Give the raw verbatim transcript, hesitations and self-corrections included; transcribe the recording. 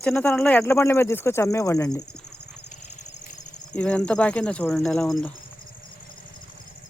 చిన్నతనంలో ఎడ్ల బండ్ల మీద తీసుకొచ్చి అమ్మేవాళ్ళండి. ఇవి ఎంత బాకిందో చూడండి ఎలా ఉందో.